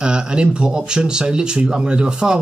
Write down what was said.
an import option. So literally I'm going to do a file